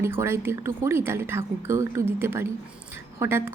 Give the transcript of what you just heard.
কড়াইতে একটু করি, তাহলে ঠাকুরকেও একটু দিতে পারি। হঠাৎ।